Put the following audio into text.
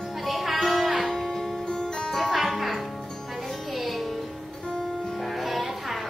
สวัสดีค่ะ ชื่อฟางค่ะ มาเล่นเพลง แพ้ทาง